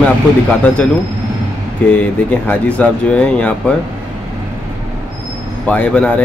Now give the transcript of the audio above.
मैं आपको दिखाता चलूँ कि देखें हाजी साहब जो हैं यहाँ पर पाए बना रहे।